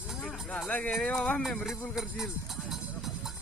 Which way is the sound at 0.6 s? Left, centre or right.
Left.